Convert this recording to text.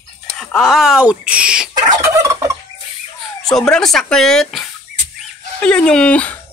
Ouch! Sobrang sakit. Ayan yung